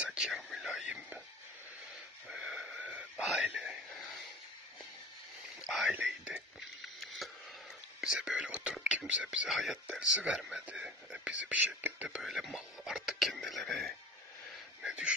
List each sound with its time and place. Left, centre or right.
0.0 s whispering: centre
0.3 s whispering: centre
0.7 s a sound: centre
2.2 s wheeze: centre
2.8 s a sound: centre
5.6 s whispering: centre
5.9 s whispering: centre
7.0 s a sound: centre
8.0 s speech: centre
9.5 s speech: centre
9.8 s speech: centre
12.2 s speech: centre
14.8 s a sound: centre